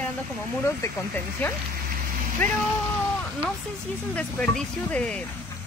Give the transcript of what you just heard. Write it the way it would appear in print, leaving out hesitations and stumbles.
Como muros de contención, pero no sé si es un desperdicio de